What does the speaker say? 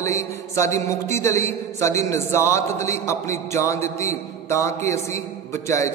لئی، ساڈی مکتی دے لئی، ساڈی نجات دے لئی اپنی جان دتی تاں کہ اسیں بچائے۔